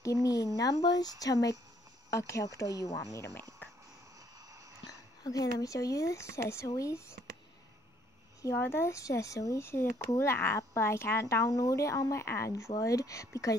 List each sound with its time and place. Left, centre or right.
0.0 s a sound: left
0.6 s speech: left
5.2 s speech: left
8.5 s speech: left